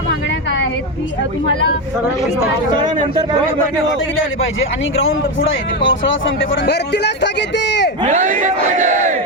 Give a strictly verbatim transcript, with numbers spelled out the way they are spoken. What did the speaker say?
मागण्या काय आहेत की अ, तुम्हाला पावसाळ्यानंतर स्थगिती आली पाहिजे आणि ग्राउंड पुढे आहे ते पावसाळा संपेपर्यंत भरतीला स्थगिती.